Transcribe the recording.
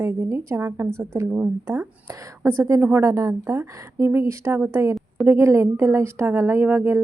ಇದ್ದೀನಿ, ಚೆನ್ನಾಗಿ ಕಾಣಿಸುತ್ತೆ ಅಲ್ವೋ ಅಂತ ಒಂದ್ಸತಿ ನೋಡೋಣ ಅಂತ. ನಿಮಗೆ ಇಷ್ಟ ಆಗುತ್ತಾ ಏನು? ಅವರಿಗೆ ಲೆಂತ್ ಎಲ್ಲ ಇಷ್ಟ ಆಗಲ್ಲ ಇವಾಗೆಲ್ಲ.